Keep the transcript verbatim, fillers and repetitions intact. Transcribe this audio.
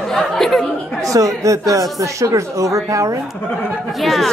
So the, the, the sugar's overpowering? Yeah.